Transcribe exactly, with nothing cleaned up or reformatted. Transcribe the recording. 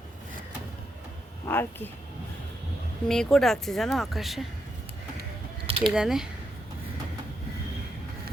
আর কি মেঘও ডাকছে জানো আকাশে, কে জানে।